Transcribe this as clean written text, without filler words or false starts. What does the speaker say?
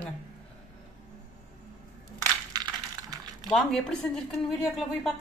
வாங்க எப்படி செஞ்சிருக்குன்னு வீடியோக்குள்ள போய் பார்க்கலாம்.